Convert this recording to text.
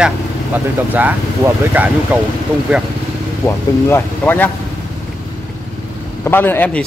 Và từng tầm giá phù hợp với cả nhu cầu công việc của từng người các bác nhé. Các bác lên em thì.